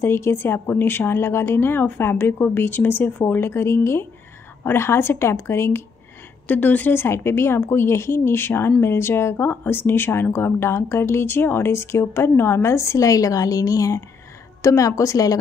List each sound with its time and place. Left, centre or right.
0.0 s a woman's voice: left
6.4 s a woman's voice: left